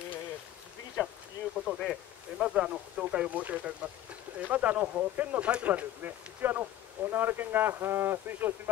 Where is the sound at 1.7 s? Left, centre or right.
Centre.